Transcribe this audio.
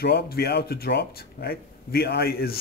Dropped, V out dropped, right? VI is